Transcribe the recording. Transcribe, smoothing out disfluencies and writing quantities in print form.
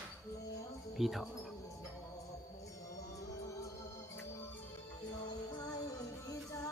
ผีเถาะ